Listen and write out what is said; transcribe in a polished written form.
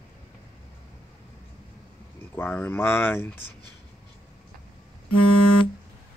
Inquiring minds.